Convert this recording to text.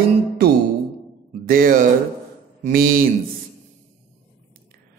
To their means.